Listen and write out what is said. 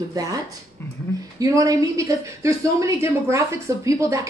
Of that. You know what I mean? Because there's so many demographics of people that